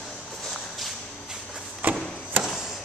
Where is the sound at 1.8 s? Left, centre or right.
Right.